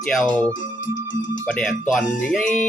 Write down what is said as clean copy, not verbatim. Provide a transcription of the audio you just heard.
แจ่วปลาแดกตอนใหญ่